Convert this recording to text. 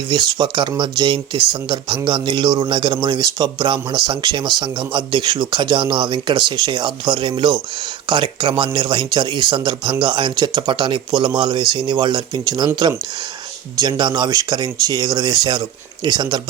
విశ్వకర్మ జయంతి సందర్భంగా నెల్లూరు నగరంలోని విశ్వబ్రాహ్మణ సంక్షేమ సంఘం అధ్యక్షులు ఖజానా వెంకటశేషయ్య ఆధ్వర్యంలో కార్యక్రమాన్ని నిర్వహించారు. ఈ సందర్భంగా ఆయన చిత్రపటాన్ని పూలమాల వేసి నివాళులర్పించిన అనంతరం జెండాను ఆవిష్కరించి ఎగురవేశారు. ఈ సందర్భంగా.